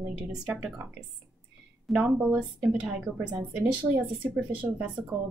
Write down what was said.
Due to Streptococcus. Nonbullous impetigo presents initially as a superficial vesicle